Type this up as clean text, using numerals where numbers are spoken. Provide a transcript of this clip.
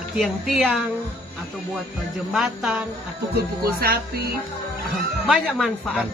Tiang-tiang atau buat jembatan atau pukul-pukul sapi. Banyak manfaat.